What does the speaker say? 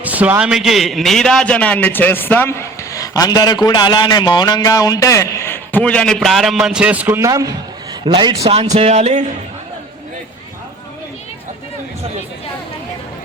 స్వామికి నీరాజనాన్ని చేస్తాం. అందరూ కూడా అలానే మౌనంగా ఉంటే పూజని ప్రారంభం చేసుకుందాం. లైట్స్ ఆన్ చేయాలి.